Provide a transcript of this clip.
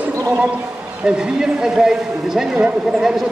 Van Holland. En 4 en 5 zijn in handen van de rijders.